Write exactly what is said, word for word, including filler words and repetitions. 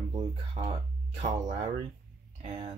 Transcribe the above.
Blue Kyle Lowry, and.